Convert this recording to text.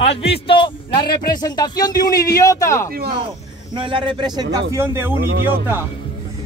¿Has visto la representación de un idiota? No, no es la representación de un idiota.